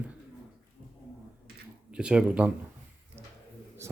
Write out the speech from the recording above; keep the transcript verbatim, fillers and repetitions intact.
Keçək buradan.